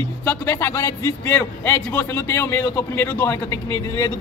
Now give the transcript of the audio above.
Só que o verso agora é desespero. É de você, não tenho medo, eu tô primeiro do ranking, eu tenho que medo.